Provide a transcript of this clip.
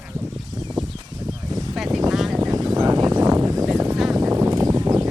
85แล้วจ้ะ เป็นลูกสาวจ้ะ.